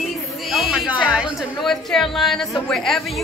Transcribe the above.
Oh my God. Traveling to North Carolina, so wherever you